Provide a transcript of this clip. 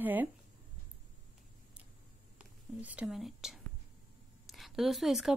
है, just a minute. तो दोस्तों इसका